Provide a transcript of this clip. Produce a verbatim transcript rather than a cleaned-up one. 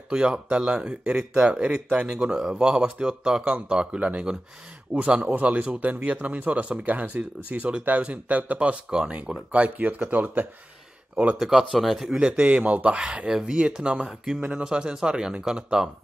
Ja tällä erittäin, erittäin niin kuin vahvasti ottaa kantaa kyllä niin kuin U S A:n osallisuuteen Vietnamin sodassa, mikä hän siis oli täysin täyttä paskaa. Niin kuin kaikki, jotka te olette, olette katsoneet Yle Teemalta Vietnam kymmenenosaisen sarjan, niin kannattaa.